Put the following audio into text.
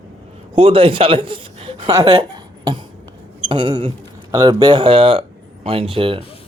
হুদাই চালাইতেছে। আরে আরে বেহায়া মানুষের।